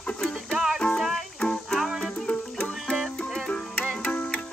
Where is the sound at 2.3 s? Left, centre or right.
Left.